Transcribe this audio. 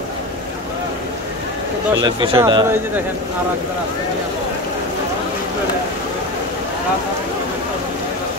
আসলে বিষয়টা এই যে দেখেন আর একবার।